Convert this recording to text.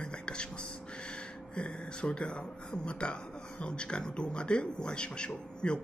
願いいたします。それではまた次回の動画でお会いしましょう。